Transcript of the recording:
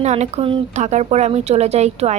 অনেকক্ষণ থাকার পর আমি চলে যাই একটু।